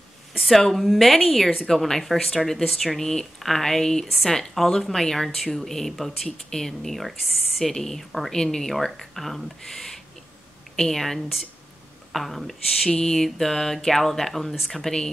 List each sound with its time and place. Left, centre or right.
0.4 s speech: centre
3.0 s speech: centre
12.9 s speech: centre